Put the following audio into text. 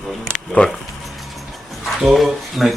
Так. Хто.